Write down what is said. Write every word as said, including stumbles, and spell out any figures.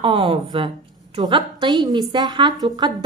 of، تغطي مساحة تقدر.